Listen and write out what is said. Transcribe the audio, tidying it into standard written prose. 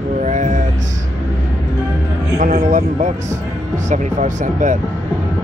We're at 111 bucks, 75 cent bet.